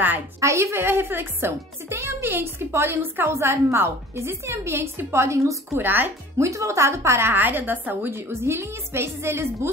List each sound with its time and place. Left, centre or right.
0.4 s a woman's voice: right
0.8 s a woman's voice: right
5.8 s speech: right
6.3 s a woman's voice: right
7.3 s speech: right
8.1 s a woman's voice: right